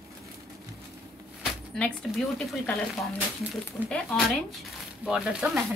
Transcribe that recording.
Next beautiful colour combination చూసుకుంటే orange బార్డర్తో.